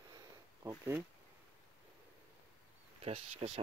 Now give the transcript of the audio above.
Oke. Gas ke.